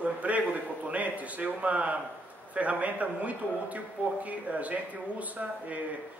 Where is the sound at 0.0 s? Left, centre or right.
Right.